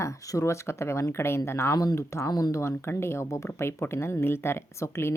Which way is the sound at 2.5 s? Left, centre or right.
Left.